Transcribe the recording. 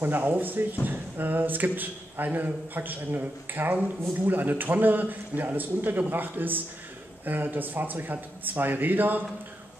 Von der Aufsicht. Es gibt praktisch eine Kernmodul, eine Tonne, in der alles untergebracht ist. Das Fahrzeug hat zwei Räder.